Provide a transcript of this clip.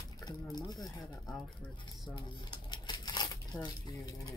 Because my mother had offered some perfume in it.